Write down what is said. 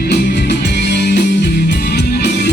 (no speech)